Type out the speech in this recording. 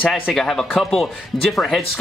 Fantastic. I have a couple different head